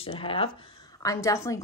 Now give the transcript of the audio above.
Should have. I'm definitely